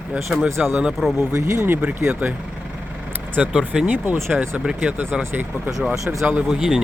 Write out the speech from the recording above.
Ще ми взяли на пробу вугільні брикети. Це торфяні, виходить, брикети, зараз я їх покажу, а ще взяли вугільні.